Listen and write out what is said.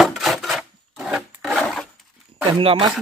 Terminou a massa.